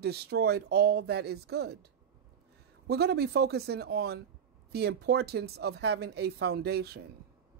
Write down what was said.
Destroyed all that is good. We're going to be focusing on the importance of having a foundation.